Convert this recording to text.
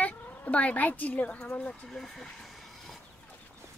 भाई भाई चिल्लो हमर ना चिल्लो।